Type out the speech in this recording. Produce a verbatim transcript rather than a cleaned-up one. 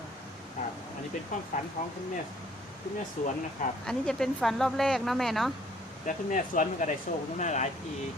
ครับ อันนี้เป็นความฝันของคุณแม่คุณแม่สวนนะครับ อันนี้จะเป็นฝันรอบแรกเนาะแม่เนาะ แต่คุณแม่สวนมันก็ได้โชคมาหลายที